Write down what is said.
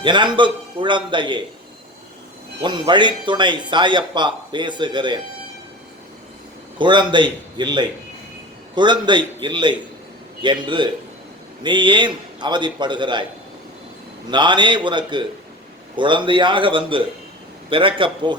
என் அன்பு குழந்தையே, உன் வழித்துணை சாயப்பா பேசுகிறேன். குழந்தை இல்லை, குழந்தை இல்லை என்று நீ ஏன் அவதிப்படுகிறாய்? நானே உனக்கு குழந்தையாக வந்து பிறக்கப் போகிறேன்.